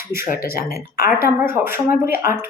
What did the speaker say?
বিষয়টা জানেন। আর্ট আমরা সবসময় বলি আর্ট।